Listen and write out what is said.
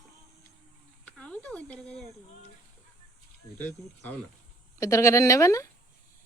আমি তো ওই তরকারি আর নেবো না। এটাই তুমি খাও না। ওই তরকারি নেবে না?